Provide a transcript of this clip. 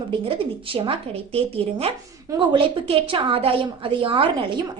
அப்படிங்கிறது நிச்சயமா கிடைத்தே தீருங்க. உங்க உழைப்புக்கேற்ற ஆதாயம் அதை யாருனாலையும்